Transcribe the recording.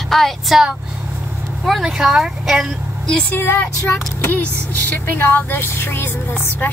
Alright, so we're in the car, and you see that truck? He's shipping all those trees in this special.